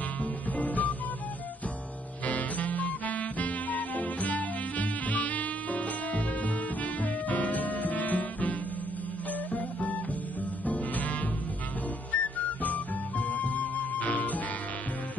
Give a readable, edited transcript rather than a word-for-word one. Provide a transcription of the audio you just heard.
(no speech)